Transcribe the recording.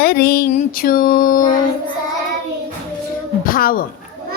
అనుసరించు. భావం.